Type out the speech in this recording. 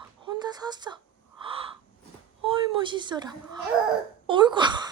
혼자 섰어. 어이, 멋있어라. 어이구.